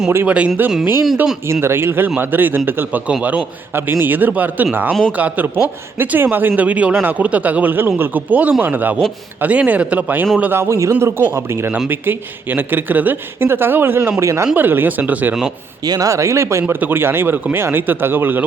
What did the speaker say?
முடிவடைந்து மீண்டும் இந்த ரயில்கள் மதுரை திண்டுக்கல் பக்கம் வரும் அப்படின்னு எதிர்பார்த்து நாமும் காத்திருப்போம். நிச்சயமாக இந்த வீடியோவில் நான் கொடுத்த தகவல்கள் உங்களுக்கு போதுமானதாகவும் அதே நேரத்தில் பயனுள்ளதாகவும் இருந்திருக்கும் அப்படிங்கிற நம்பிக்கை எனக்கு இருக்கிறது. இந்த தகவல்கள் நம்முடைய நண்பர்களையும் சென்று சேரணும். ஏன்னா ரயிலை பயன்படுத்தக்கூடிய அனைவருக்குமே அனைத்து தகவல்களும்.